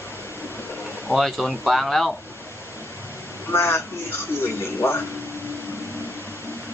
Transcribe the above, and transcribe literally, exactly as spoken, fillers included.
โอ้ยชนกวางแล้ว มากนี่คือหยังวะ